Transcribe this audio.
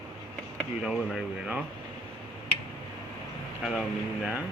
ယူ download မးဝံၤနီၤ. အဲ့တော့မ့ၢ်နၤ။